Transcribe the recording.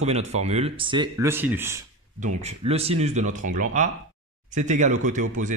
Trouver notre formule, c'est le sinus. Donc le sinus de notre angle en A, c'est égal au côté opposé.